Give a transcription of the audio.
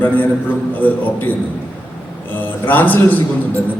ഞാൻ എപ്പോഴും അത് ഓപ്റ്റ് ചെയ്യുന്നത്. ട്രാൻസിലൊരു സീക്വൻസ് ഉണ്ടായിരുന്നു.